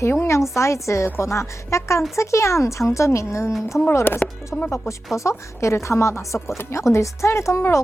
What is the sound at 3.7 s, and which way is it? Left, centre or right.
Chopping, left.